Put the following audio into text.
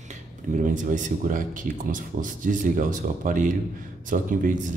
Primeiramente você vai segurar aqui como se fosse desligar o seu aparelho, só que em vez de